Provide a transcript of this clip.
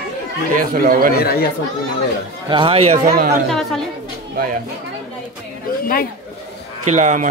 Y eso es lo bueno. Mira, ya son primavera. Ajá, ya son las... Ahorita va a salir. Vaya. Vaya. Aquí la vamos.